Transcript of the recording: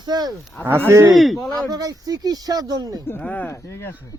আছি। আপনারা এই চিকিৎসার জন্য। ঠিক আছে।